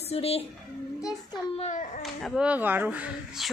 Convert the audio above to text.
सुरे। अब घर।